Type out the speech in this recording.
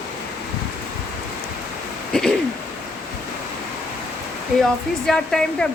এই অফিস যাওয়ার টাইমটা।